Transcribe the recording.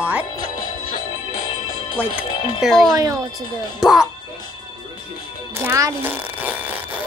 Like, very. Oh, I know what to do. Bop. Got him.